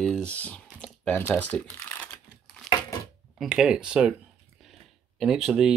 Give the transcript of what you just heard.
Is fantastic. Okay, so in each of the